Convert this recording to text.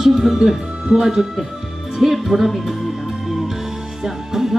분들 도와줄 때 제일 보람이 됩니다. 예, 진짜 감사.